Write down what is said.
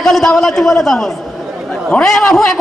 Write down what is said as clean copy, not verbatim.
খালি দাবলাতি বলে যাবো। ওরে বাবু।